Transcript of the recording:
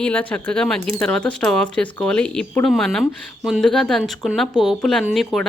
ఇలా చక్కగా మగ్గిన తర్వాత స్టవ్ ఆఫ్ చేసుకోవాలి. ఇప్పుడు మనం ముందుగా దంచుకున్న పోపులన్నీ కూడా